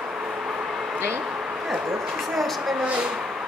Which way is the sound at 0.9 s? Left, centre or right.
Right.